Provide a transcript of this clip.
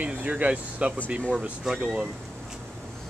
Your guys' stuff would be more of a struggle of.